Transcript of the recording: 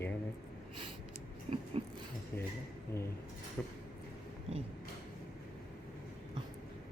นะ โอเคนี่ปึ๊บ นี่